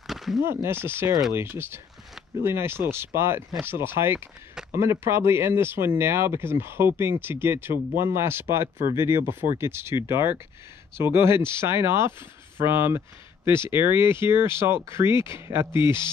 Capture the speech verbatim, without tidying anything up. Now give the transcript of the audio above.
Not necessarily, just really nice little spot, nice little hike. I'm gonna probably end this one now because I'm hoping to get to one last spot for a video before it gets too dark. So we'll go ahead and sign off from this area here, Salt Creek, at the